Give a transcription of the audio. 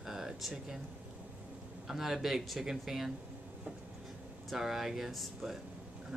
Chicken. I'm not a big chicken fan. It's alright, I guess, but I'm